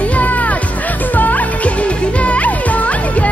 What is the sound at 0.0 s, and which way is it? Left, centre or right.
Music, left.